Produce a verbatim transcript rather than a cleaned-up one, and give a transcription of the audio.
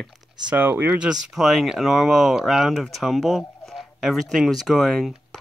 So we were just playing a normal round of Tumble. Everything was going